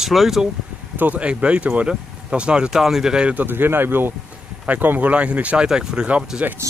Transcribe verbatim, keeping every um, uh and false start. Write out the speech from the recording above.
Sleutel tot echt beter worden. Dat is nou totaal niet de reden dat we beginnen. Ik bedoel, hij kwam gewoon langs en ik zei het eigenlijk voor de grap. Het is echt.